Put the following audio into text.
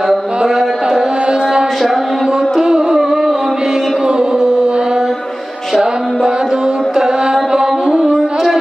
Sabbattha sambhuto bhikkhu sabbadukkha pamuccanato.